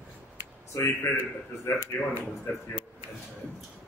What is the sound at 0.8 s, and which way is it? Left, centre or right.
A man's voice, left.